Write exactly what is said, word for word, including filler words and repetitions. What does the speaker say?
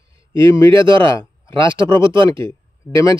ఈ మీడియా ద్వారా రాష్ట్ర ప్రభుత్వానికి డిమాండ్.